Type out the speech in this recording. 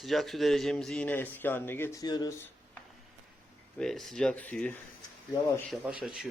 Sıcak su derecemizi yine eski haline getiriyoruz. Ve sıcak suyu yavaş yavaş açıyoruz.